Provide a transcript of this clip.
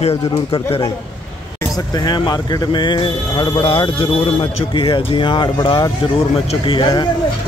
Share जरूर करते रहें। देख सकते हैं मार्केट में हड़बड़ाहट ज़रूर मच चुकी है। जी हाँ, हड़बड़ाहट ज़रूर मच चुकी है।